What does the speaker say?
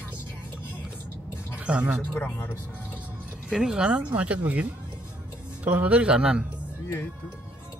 Kanan. Seberang harusnya. Ini ke kanan macet begini. Toko sepatu di kanan. Iya itu.